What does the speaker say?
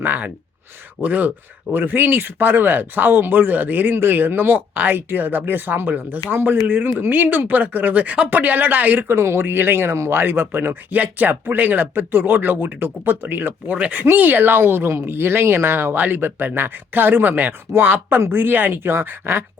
Man. ஒரு Phoenix பறவை சாகும்பொழுது அது எரிந்து என்னமோ ஆயிட்டு அது அப்படியே சாம்பல், அந்த சாம்பலில் இருந்து மீண்டும் பிறக்கிறது. அப்படி அல்லடா இருக்கணும் ஒரு இளைஞனும் வாலிப பெண்ணும். எச்ச பிள்ளைங்களை பெற்று ரோட்டில் விட்டுட்டு குப்பை தொட்டியில் போடுறேன். நீ எல்லாம் ஒரு இளைஞனா வாலிப பெண்ணா? கருமமே. உன் அப்பன் பிரியாணிக்கும்.